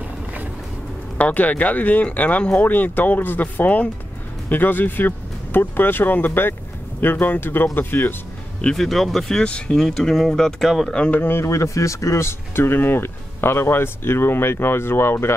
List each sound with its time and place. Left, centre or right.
1.1 s speech: left
8.7 s speech: centre
9.4 s speech: centre
11.1 s speech: left
11.4 s speech: left